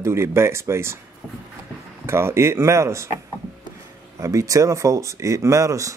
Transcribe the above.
Do the backspace. Cause it matters. I be telling folks it matters.